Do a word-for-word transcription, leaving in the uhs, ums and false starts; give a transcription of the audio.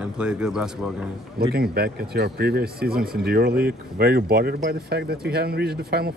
And play a good basketball game. Looking back at your previous seasons in the EuroLeague, were you bothered by the fact that you haven't reached the Final?